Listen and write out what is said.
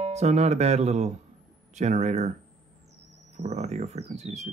So not a bad little generator for audio frequencies.